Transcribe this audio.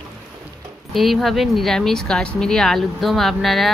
এইভাবে নিরামিষ কাশ্মীরি আলুর দম আপনারা